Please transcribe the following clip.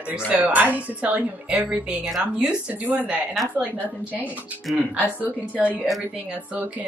So I used to tell him everything, and I'm used to doing that, and I feel like nothing changed. I still can tell you everything. I still can.